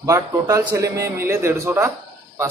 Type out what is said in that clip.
বা টোটাল ছেলে মেয়ে মিলে 150টা।